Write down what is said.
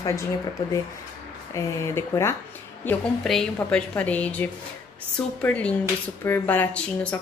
Almofadinha pra poder decorar. E eu comprei um papel de parede super lindo, super baratinho, só.